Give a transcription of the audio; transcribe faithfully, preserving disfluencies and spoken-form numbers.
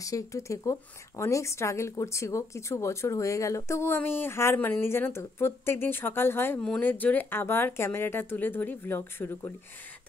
একটু থেকো। অনেক স্ট্রাগল করছি গো, কিছু বছর হয়ে গেল, তবু আমি হার মানিনি জানো তো। প্রত্যেক দিন সকাল হয়, মনের জোরে আবার ক্যামেরাটা তুলে ধরি, ভ্লগ শুরু করি।